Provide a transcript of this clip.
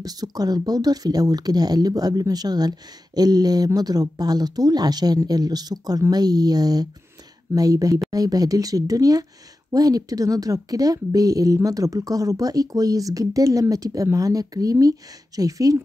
السكر البودر في الأول كده هقلبه قبل ما اشغل المضرب على طول عشان السكر ما يبهدلش الدنيا. وهنبتدي نضرب كده بالمضرب الكهربائي كويس جدا لما تبقى معانا كريمي. شايفين؟